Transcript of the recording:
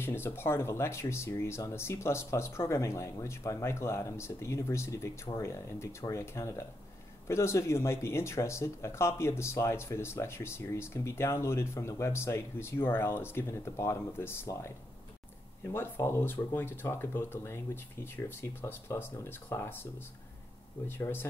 Is a part of a lecture series on the C++ programming language by Michael Adams at the University of Victoria in Victoria, Canada. For those of you who might be interested, a copy of the slides for this lecture series can be downloaded from the website whose URL is given at the bottom of this slide. In what follows, we're going to talk about the language feature of C++ known as classes, which are essentially